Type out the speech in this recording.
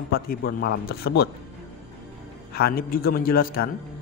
Tempat hiburan malam tersebut. Hanif juga menjelaskan,